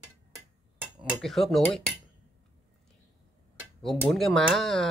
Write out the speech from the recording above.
Một cái khớp nối gồm 4 cái má.